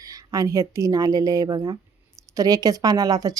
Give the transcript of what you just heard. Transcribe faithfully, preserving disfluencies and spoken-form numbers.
आणि ह्या तीन आलेल्या आहे बघा. तर एकाच पानाला आता.